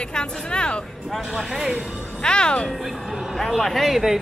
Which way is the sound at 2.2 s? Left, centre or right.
Left.